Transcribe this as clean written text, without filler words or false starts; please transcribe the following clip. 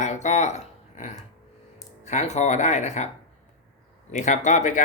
ก็ ค้างคอได้นะครับ นี่ครับก็เป็นการ